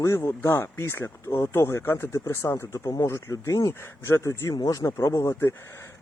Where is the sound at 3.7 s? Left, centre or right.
Left.